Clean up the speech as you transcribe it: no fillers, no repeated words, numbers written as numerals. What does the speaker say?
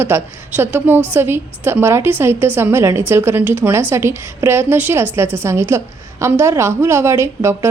मतात शतकमहोत्सवी मराठी साहित्य संमेलन इचलकरंजीत होण्यासाठी प्रयत्नशील असल्याचं सांगितलं. आमदार राहुल आवाडे, डॉक्टर.